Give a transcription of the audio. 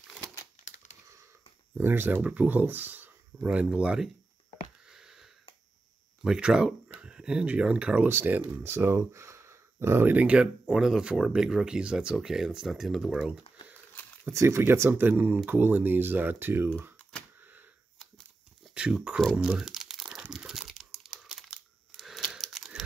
And there's Albert Pujols, Ryan Vilade, Mike Trout, and Giancarlo Stanton. So we didn't get one of the four big rookies. That's okay. That's not the end of the world. Let's see if we get something cool in these two chrome.